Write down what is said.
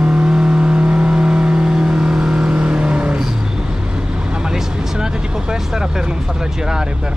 Ah, ma le ispezzionate tipo questa era per non farla girare, per